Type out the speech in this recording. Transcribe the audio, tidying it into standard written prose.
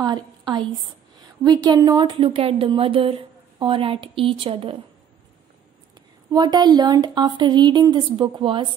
our eyes. We cannot look at the mother or at each other. What I learned after reading this book was